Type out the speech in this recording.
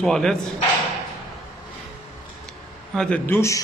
تواليت، هذا الدوش.